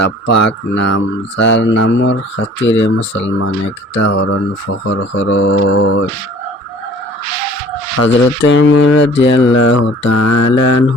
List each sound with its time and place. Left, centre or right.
0.3 s mantra: left
8.0 s mantra: left
10.1 s mantra: left